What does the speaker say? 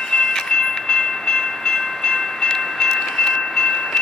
(no speech)